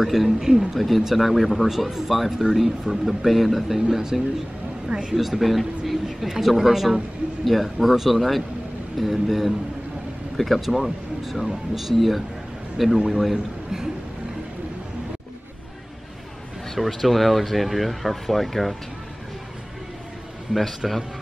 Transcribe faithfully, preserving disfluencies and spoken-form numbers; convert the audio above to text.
Working again tonight. We have rehearsal at five thirty for the band, I think, not singers. Right. Just the band. So I get the night rehearsal, off. yeah, rehearsal tonight, and then pick up tomorrow. So we'll see you maybe when we land. So we're still in Alexandria. Our flight got messed up.